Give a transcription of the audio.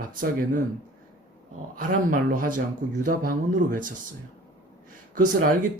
랍사게는 아람 말로 하지 않고 유다 방언으로 외쳤어요. 그것을 알기